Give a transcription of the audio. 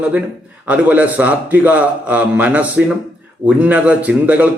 അതുപോലെ സാത്വിക മനസ്സിനും ഉന്നത ചിന്തകൾക്കും.